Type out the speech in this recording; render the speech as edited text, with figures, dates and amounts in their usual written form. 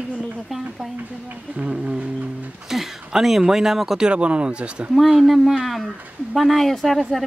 लुगा कहाँ पाइन्छ बाबु? अनि महिनामा कतिवटा बनाउनुहुन्छ यस्तो? महिनामा बनायो सरसरी।